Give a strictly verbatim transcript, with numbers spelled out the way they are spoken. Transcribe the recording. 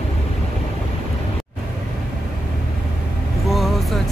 不过在。